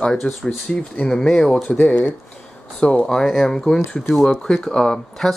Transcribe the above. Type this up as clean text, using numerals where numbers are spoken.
I just received in the mail today. So I am going to do a quick test.